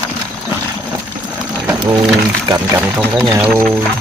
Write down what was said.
Ôi, cành cành không cả nhà ơi.